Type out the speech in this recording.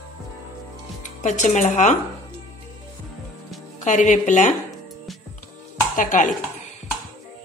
பச்சை மிளகாய், கறிவேப்பிலை, தக்காளி.